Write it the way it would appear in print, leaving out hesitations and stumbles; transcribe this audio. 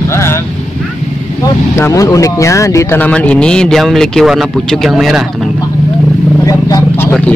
Namun uniknya di tanaman ini dia memiliki warna pucuk yang merah, teman-teman. Seperti